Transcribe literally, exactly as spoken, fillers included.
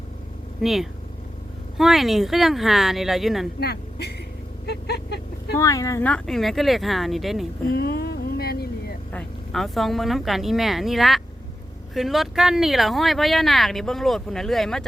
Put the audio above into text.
นี่ ห้อยนี่ก็ยังหานี่ล่ะอยู่นั่น นั่น ห้อยนะเนาะอีแม่ก็เลขหานี่เด้นี่ อืมแม่นี่เลย ไปเอาซองเบิ่งน้ำกันอีแม่นี่ละ ขึ้นรถคันนี่ล่ะห้อยพญานาคนี่เบิ่งโลดพุ่นน่ะเรื่อยมา